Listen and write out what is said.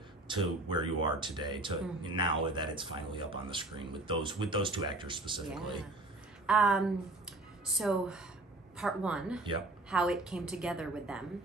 to where you are today, to now that it's finally up on the screen with those two actors specifically? Yeah. So part one, how it came together with them.